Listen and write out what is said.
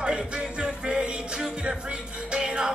It brings a very to the free and.